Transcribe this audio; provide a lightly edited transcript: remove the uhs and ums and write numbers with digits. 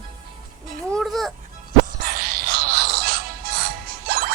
Burada.